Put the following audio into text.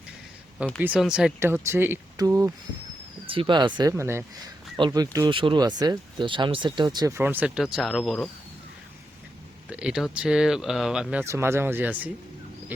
এবং পিছন সাইডটা হচ্ছে একটু চিপা আছে, মানে অল্প একটু সরু আছে। তো সামনের সাইডটা হচ্ছে, ফ্রন্ট সাইডটা হচ্ছে আরও বড়। তো এটা হচ্ছে আমি হচ্ছে মাঝামাঝি আছি।